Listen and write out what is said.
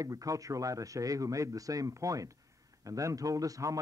Agricultural attaché who made the same point and then told us how much.